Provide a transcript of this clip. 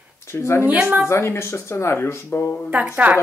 Czyli zanim jeszcze scenariusz, bo Tak.